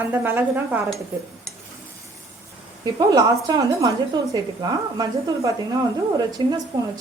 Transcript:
அந்த மிளகு தான் காரத்துக்கு. இப்போது லாஸ்ட்டாக வந்து மஞ்சத்தூள் சேர்த்துக்கலாம். மஞ்சத்தூள் பார்த்திங்கன்னா வந்து ஒரு சின்ன ஸ்பூன் வச்சு.